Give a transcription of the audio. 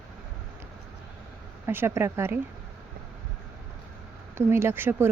अशा प्रकारे तुम्ही लक्षपूर्वक.